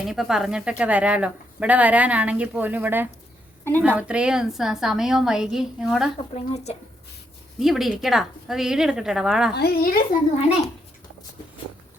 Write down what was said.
ഇനിയിപ്പോൾ പറഞ്ഞിട്ടൊക്കെ വരാലോ. ഇവിടെ വരാനാണെങ്കിൽ പോലും ഇവിടെ ഇത്രയും സമയവും വൈകി. എങ്ങോട്ടാ? നീ ഇവിടെ ഇരിക്കടാ, വീട് എടുക്കട്ടെടാ, വാടാ. വേണേ.